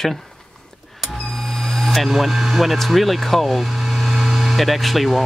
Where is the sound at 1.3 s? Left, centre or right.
Centre.